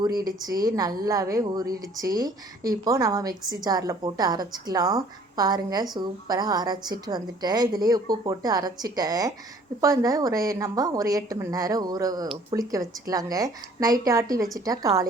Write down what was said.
ஊறிடுச்சு, நல்லாவே ஊறிடுச்சு. இப்போது நம்ம மிக்ஸி ஜாரில் போட்டு அரைச்சிக்கலாம். பாருங்கள், சூப்பராக அரைச்சிட்டு வந்துட்டேன். இதுலேயே உப்பு போட்டு அரைச்சிட்டேன். இப்போ இந்த நம்ம ஒரு 8 மணி நேரம் ஊற புளிக்க வச்சுக்கலாங்க. நைட்டு ஆட்டி வச்சுட்டா காலை.